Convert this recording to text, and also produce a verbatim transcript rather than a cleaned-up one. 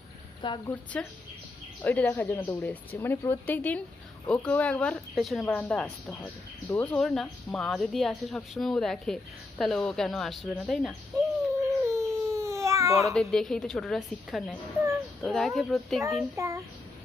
কাক ঘুরছে, ওইটা দেখার জন্য দৌড়ে এসছে। মানে প্রত্যেক দিন ওকেও একবার পেছনে বারান্দা আসতে হবে। দোষ ওর না, মা যদি আসে সবসময় ও দেখে, তাহলে ও কেন আসবে না, তাই না? বড়দের দেখেই তো ছোটরা শিক্ষা নেয়, তো দেখে প্রত্যেক দিন।